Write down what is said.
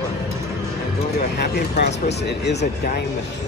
I'm going to a Happy and Prosperous. It is a dime machine.